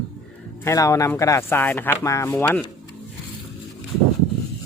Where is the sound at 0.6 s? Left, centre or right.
Centre.